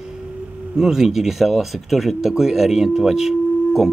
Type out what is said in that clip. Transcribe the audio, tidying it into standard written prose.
Ну, заинтересовался, кто же это такой OrientWatch.com.